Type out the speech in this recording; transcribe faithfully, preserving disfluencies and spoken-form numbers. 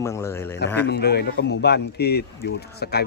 เมืองเลยเลยนะฮะ ครับที่เมืองเลยแล้วก็หมู่บ้านที่อยู่สกาย